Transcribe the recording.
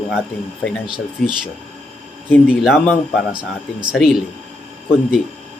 Ating financial future. Hindi lamang para sa ating sarili, kundi